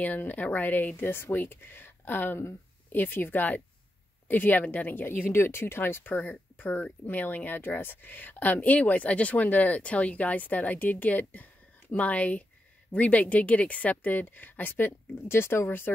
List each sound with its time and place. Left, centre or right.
0.0 s speech: left